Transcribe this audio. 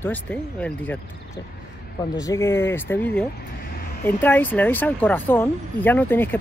Este, el directo. Cuando os llegue este vídeo, entráis, le dais al corazón y ya no tenéis que